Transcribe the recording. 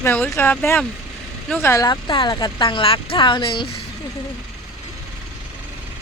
แม่อุ้ยก็แบมหนูก็รับตาแล้วก็ตั้งรักคราวหนึ่ง.